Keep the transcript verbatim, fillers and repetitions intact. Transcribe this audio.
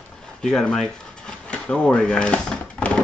You got it, Mike. Don't worry, guys. Don't